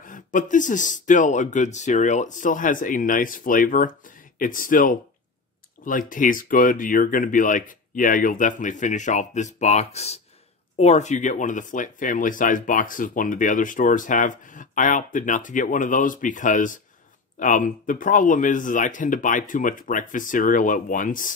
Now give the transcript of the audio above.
But this is still a good cereal. It still has a nice flavor. It still, like, tastes good. You're going to be like, yeah, you'll definitely finish off this box. Or if you get one of the family-size boxes one of the other stores have. I opted not to get one of those because the problem is I tend to buy too much breakfast cereal at once.